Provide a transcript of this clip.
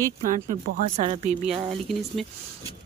एक प्लांट में बहुत सारा बेबी आया है, लेकिन इसमें।